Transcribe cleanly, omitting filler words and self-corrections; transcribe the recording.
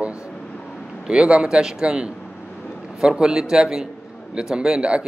To yau za mu tashi kan farkon littafin da tambayan da aka.